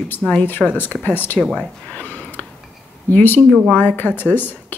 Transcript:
Now you throw this capacitor away. Using your wire cutters,